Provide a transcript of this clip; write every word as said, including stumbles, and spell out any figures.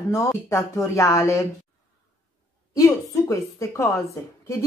Dittatoriale. Io su queste cose che